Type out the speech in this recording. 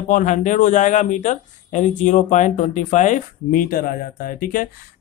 Upon 100 हो जाएगा metre, यानी 0.25 मीटर आ जाता है, ठीक है।